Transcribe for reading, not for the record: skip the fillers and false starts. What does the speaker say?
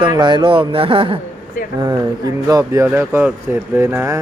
ต้องหลายรอบนะ เสีย เออกินรอบเดียวแล้วก็เสร็จเลยนะ